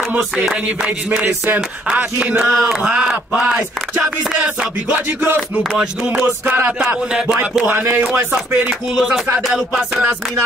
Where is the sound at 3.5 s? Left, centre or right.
Centre.